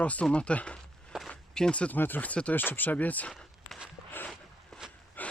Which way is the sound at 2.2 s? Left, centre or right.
Left.